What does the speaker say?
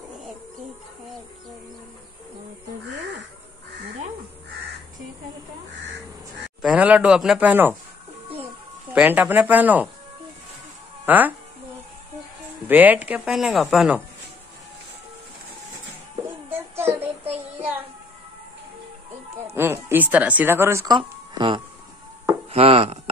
ठीक है कि नहीं? तबीयत मेरा ठीक है बेटा। पहनो लड्डू, अपने पहनो, पैंट अपने पहनो। हाँ, बैठ के पहनेगा, पहनो। इस तरह सीधा करो इसको। हाँ हाँ।